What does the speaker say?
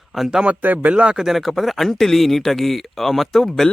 ಅಂತ. ಮತ್ತು ಬೆಲ್ಲ ಹಾಕೋದೇನಕ್ಕಪ್ಪ ಅಂದರೆ ಅಂಟಿಲಿ ನೀಟಾಗಿ ಮತ್ತು ಬೆಲ್ಲ.